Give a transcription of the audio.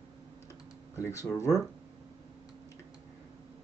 Click solver.